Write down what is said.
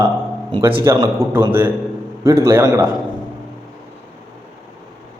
உன் கட்சிக்காரனை கூப்பிட்டு வந்து வீட்டுக்குள்ளே இறங்குடா.